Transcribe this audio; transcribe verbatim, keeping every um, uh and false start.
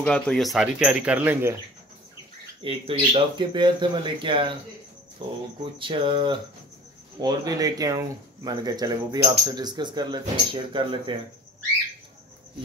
होगा तो ये सारी तैयारी कर लेंगे। एक तो ये डव के पेयर थे मैं लेके आया, तो कुछ और भी लेके आया हूँ। मैंने कहा चले वो भी आपसे डिस्कस कर लेते हैं, शेयर कर लेते हैं।